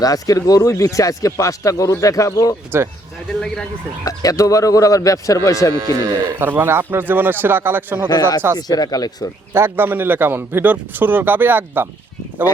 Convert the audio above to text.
আজকের গরুই বিকছে, আজকে 5টা গরু দেখাবো। এত বড় গরু আবার ব্যবসার পয়সা আমি কিনি না। তার মানে আপনার জীবনের সেরা কালেকশন হতে যাচ্ছে আজকে। সেরা কালেকশন। এক দামে নিলে কেমন? ভিডিওর শুরুর গাবি একদম এবং।